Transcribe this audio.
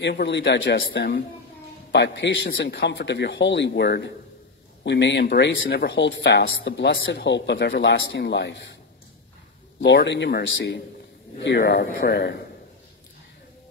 Inwardly digest them, by patience and comfort of your holy word, we may embrace and ever hold fast the blessed hope of everlasting life. Lord, in your mercy, hear our prayer.